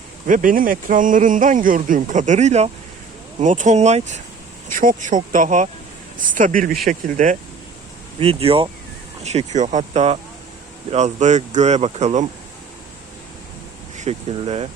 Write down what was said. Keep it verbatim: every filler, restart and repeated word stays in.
Ve benim ekranlarından gördüğüm kadarıyla Note on Lite çok çok daha stabil bir şekilde video çekiyor. Hatta biraz da göğe bakalım. Şu şekilde.